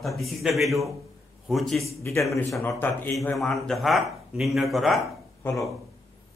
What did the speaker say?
অর্থাৎ this is the value which is determination, অর্থাৎ এই হয় মান যাহা নির্ণয় করা হলো।